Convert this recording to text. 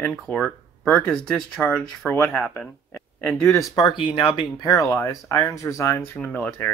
In court, Burke is discharged for what happened, and due to Sparky now being paralyzed, Irons resigns from the military.